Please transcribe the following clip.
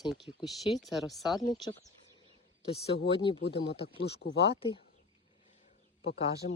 Кущі, це розсадничок. То сьогодні будемо так плужкувати, покажемо.